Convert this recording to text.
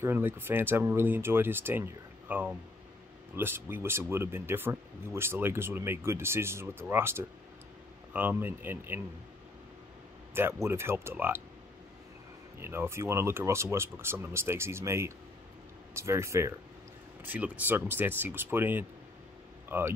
And Laker fans haven't really enjoyed his tenure. Listen, we wish it would have been different. We wish the Lakers would have made good decisions with the roster. And that would have helped a lot. You know, if you want to look at Russell Westbrook and some of the mistakes he's made, it's very fair. But if you look at the circumstances he was put in,